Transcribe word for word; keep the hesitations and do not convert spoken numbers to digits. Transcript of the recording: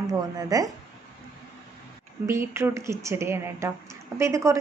പോകുന്നത് ബീട്രൂട്ട് കിച്ചടിയാണ് കേട്ടോ. അപ്പോൾ ഇത് കുറച്ച്.